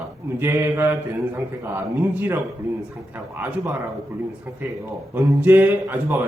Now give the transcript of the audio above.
문제가 되는 상태가 민지라고 불리는 상태하고 아주바라고 불리는 상태예요. 언제 아주바가